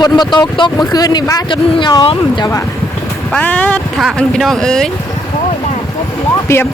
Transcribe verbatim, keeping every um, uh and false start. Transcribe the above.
ฝนบ่ตกตกเมื่อคืนนี่บ้าจนยอมจ้ะว่า ป้าดทางพี่น้องเอ้ย โอ้ยด่าครบแล้ว เปรียบ